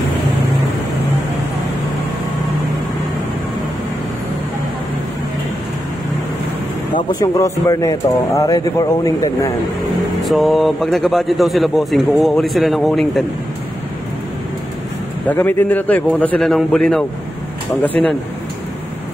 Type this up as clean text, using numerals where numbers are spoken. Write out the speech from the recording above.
Tapos yung crossbar nito, ready for owning tent na yan. So, pag nagka-budget daw sila bossing, kukuha ulit sila ng owning tent. Gagamitin nila to eh, pumunta sila ng Bolinao, Pangasinan.